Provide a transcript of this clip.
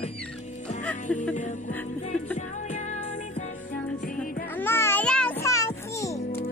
阿妈要下去。